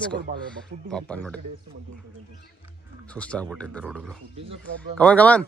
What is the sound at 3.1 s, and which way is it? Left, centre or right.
Speech, centre.